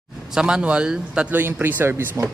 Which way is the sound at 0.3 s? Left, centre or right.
Centre.